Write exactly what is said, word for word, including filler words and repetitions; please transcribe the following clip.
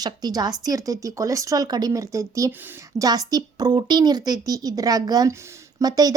ಶಕ್ತಿ ಜಾಸ್ತಿ ಇರ್ತೈತಿ, ಕೊಲೆಸ್ಟ್ರಾಲ್ ಕಡಿಮೆ ಇರ್ತೈತಿ, ಜಾಸ್ತಿ ಪ್ರೋಟೀನ್ ಇರ್ತೈತಿ ಇದ್ರಾಗ. ಮತ್ತು ಇದು.